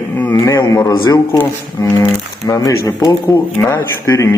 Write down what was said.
Не в морозилку, на нижню полку на 4 місяці.